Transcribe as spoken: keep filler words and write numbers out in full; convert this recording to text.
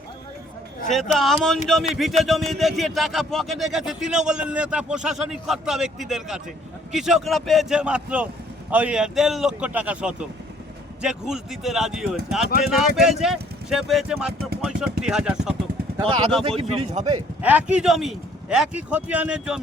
সে তো আমন জমি, ভিটে জমি দেখিয়ে টাকা পকেটে গেছে তৃণমূলের নেতা, প্রশাসনিক কর্তা ব্যক্তিদের কাছে। কৃষকরা পেয়েছে মাত্র ওই দেড় লক্ষ টাকা শতক, যে ঘুষ দিতে রাজি হয়েছে। আর যে না পেয়েছে সে পেয়েছে মাত্র পঁয়ষট্টি হাজার শতক। কতটা বৈষম্য। ব্রিজ হবে? একই জমি, একই খতিয়ানের জমি।